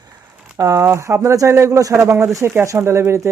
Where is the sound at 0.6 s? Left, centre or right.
Right.